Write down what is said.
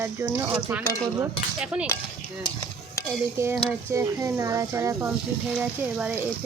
জন্য অপেক্ষা করব। এখনই। এদিকে হচ্ছে নাড়াচাড়া কমপ্লিট হয়ে গেছে। এবারে এতে।